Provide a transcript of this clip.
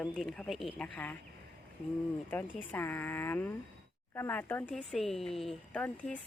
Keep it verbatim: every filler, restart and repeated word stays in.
มดินเข้าไปอีกนะคะ นี่ต้นที่สามก็มาต้นที่สี่ต้นที่